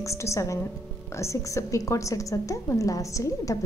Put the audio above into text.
6 to 7 6 picot ಹಿಡ್ಸುತ್ತೆ, ಒಂದು ಲಾಸ್ಟಲ್ಲಿ double.